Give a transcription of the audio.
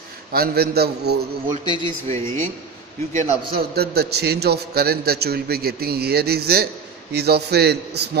And when the voltage is varying, you can observe that the change of current that you will be getting here is of a small.